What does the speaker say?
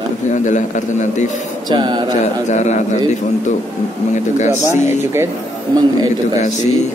Ini adalah alternatif cara alternatif untuk mengedukasi Educate, mengedukasi.